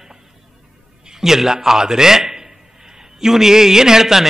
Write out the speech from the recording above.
ಎಲ್ಲ. ಆದರೆ ಇವನು ಏನು ಹೇಳ್ತಾನೆ?